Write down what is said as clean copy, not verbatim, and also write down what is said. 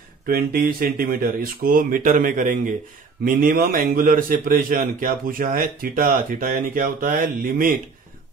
20 centimetre, इसको metre में करेंगे। Minimum angular separation क्या पूछा है? थीटा। थीटा यानी क्या होता है? लिमिट।